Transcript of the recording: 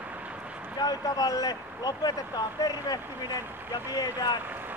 Käytävälle, lopetetaan tervehtiminen ja viedään.